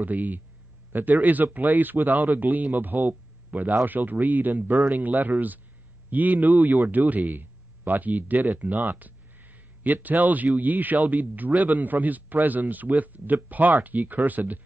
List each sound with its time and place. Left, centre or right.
0.0 s a man's voice: right